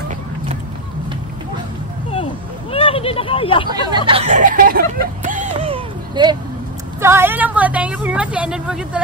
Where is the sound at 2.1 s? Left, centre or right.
Centre.